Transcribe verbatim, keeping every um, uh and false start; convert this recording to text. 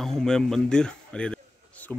हूँ मैं मंदिर। और ये।